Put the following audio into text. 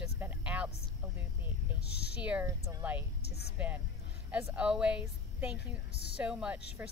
Just been absolutely a sheer delight to spin. As always, thank you so much for